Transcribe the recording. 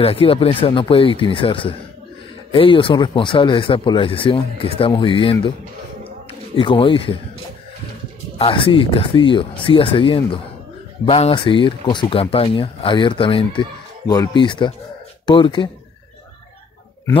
Pero aquí la prensa no puede victimizarse. Ellos son responsables de esta polarización que estamos viviendo. Y como dije, así Castillo siga cediendo, van a seguir con su campaña abiertamente golpista, porque no.